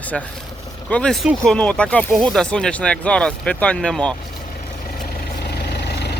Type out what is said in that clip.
Коли сухо, ну така погода сонячна, як зараз, питань нема.